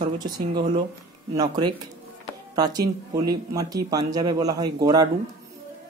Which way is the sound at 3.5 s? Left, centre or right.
Centre.